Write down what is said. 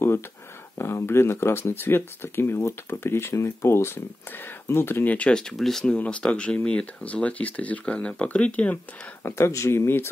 Вот бледно-красный цвет с такими вот поперечными полосами. Внутренняя часть блесны у нас также имеет золотистое зеркальное покрытие, а также имеется